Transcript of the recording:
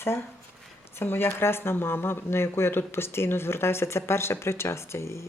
Це моя хресна мама, на яку я тут постійно звертаюся. Це перше причастя її.